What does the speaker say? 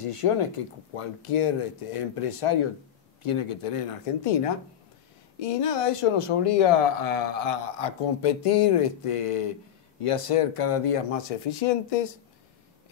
Decisiones que cualquier empresario tiene que tener en Argentina. Y nada, eso nos obliga a competir y a ser cada día más eficientes.